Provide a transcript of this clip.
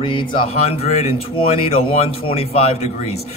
Reads 120 to 125 degrees.